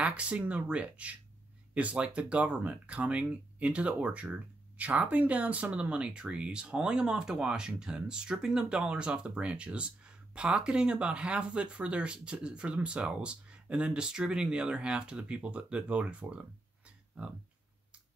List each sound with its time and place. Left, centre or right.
0.0 s speech: centre